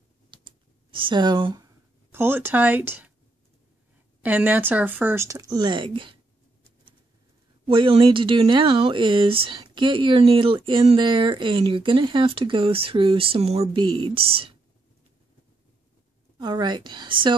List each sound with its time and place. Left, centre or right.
0.3 s computer keyboard: right
2.1 s speech: centre
4.2 s speech: centre
7.6 s speech: right
16.3 s speech: centre